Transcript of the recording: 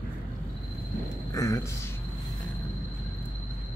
Evet.